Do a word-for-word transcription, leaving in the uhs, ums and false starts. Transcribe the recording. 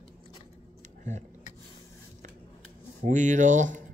Weedle.